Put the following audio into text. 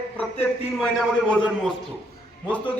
प्रत्येक 3 महिन्यामध्ये वजन मोजतो. मोजतो.